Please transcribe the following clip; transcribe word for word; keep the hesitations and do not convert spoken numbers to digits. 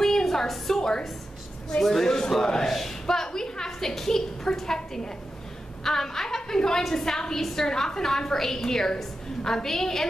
Cleans our source. Splish splash. But we have to keep protecting it. Um, I have been going to Southeastern off and on for eight years. Uh, being in